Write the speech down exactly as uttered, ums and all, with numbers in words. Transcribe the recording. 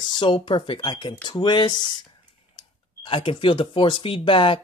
So perfect. I can twist. I can feel the force feedback.